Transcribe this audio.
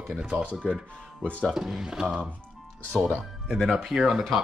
And it's also good with stuff being sold out. And then up here on the top